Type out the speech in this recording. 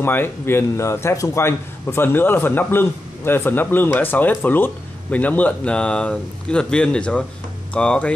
Máy viền thép xung quanh. Một phần nữa là phần nắp lưng. Đây, phần nắp lưng của S6S Plus mình đã mượn kỹ thuật viên để cho có cái.